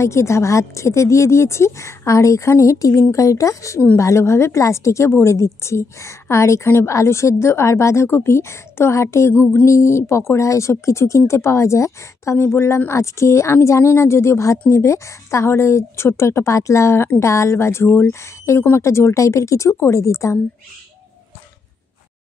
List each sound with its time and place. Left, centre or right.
0.0 s a woman's voice: left